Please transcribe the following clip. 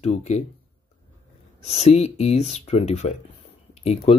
2k, C is 25 equals.